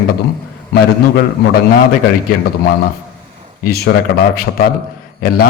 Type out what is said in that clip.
മരുന്നുകൾ മുടങ്ങാതെ കഴിക്കേണ്ടതുമാണ്. ഈശ്വര കടാക്ഷത്താൽ എല്ലാ